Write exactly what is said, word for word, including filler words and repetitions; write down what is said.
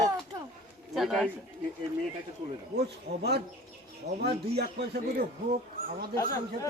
চলো আসো। এই মেয়েটাকে তুলে দাও। ও সবার সবার দুই এক পয়সা করে হোক, আমাদের সংসার।